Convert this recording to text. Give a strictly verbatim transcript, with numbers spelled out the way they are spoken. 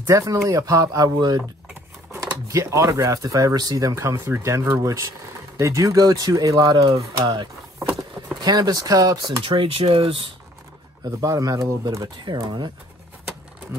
Definitely a pop I would get autographed if I ever see them come through Denver, which they do go to a lot of uh, cannabis cups and trade shows. Oh, the bottom had a little bit of a tear on it.